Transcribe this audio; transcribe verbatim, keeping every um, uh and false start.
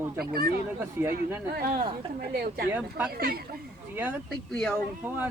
จากบนนี้แล้วก็เสียอยู่นั่นน่ะ เออทำไมเร็วจัง เสียปักติ๊กเสียติ๊กเดียวเพราะว่า